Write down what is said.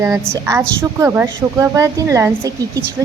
জানাচ্ছি। আজ শুক্রবার, শুক্রবারের দিন লাঞ্চে কী কী ছিল।